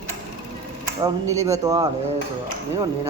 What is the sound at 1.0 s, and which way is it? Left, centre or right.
Speech, centre.